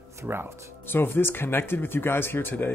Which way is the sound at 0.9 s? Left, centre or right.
Left.